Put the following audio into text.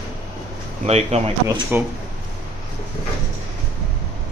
Leica microscope.